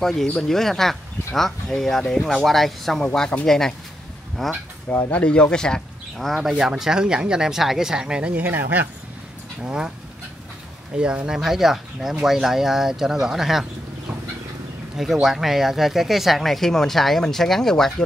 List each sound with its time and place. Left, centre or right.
0.0 s speech: centre
3.1 s speech: centre
3.4 s speech: centre
4.8 s speech: left
6.1 s speech: centre
8.4 s speech: right
9.6 s speech: centre
15.2 s speech: centre